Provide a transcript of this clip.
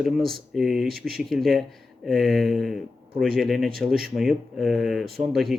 Hiçbir şekilde projelerine çalışmayıp son dakika.